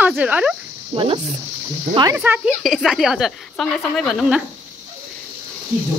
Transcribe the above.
हजुर, अरू भन्नुहोस्। होइन साथी, साथी हजुर, सँगै सँगै भनौँ न।